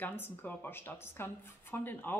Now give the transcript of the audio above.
Ganzen Körper statt. Es kann von den Augen